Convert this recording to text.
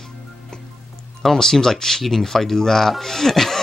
That almost seems like cheating if I do that.